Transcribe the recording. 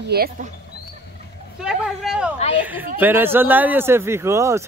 Y esto. Ay, este sí. Pero eso nadie se fijó.